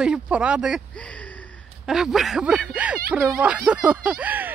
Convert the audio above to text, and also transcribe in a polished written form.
Поради приватного.